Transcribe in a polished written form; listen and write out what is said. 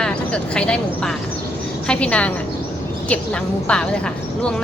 ถ้าเกิดใครได้หมูป่า ให้พี่นางอ่ะ เก็บหนังหมูป่าไว้เลยค่ะล่วง